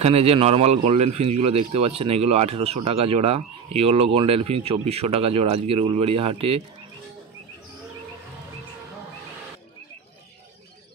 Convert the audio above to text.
এখানে যে normal golden ফিঞ্চগুলো দেখতে পাচ্ছেন এগুলো 1800 টাকা জোড়া, ইয়েলো গোল্ডেন ফিঞ্চ 2400 টাকা জোড়া আজকের উলুবেড়িয়া হাটে।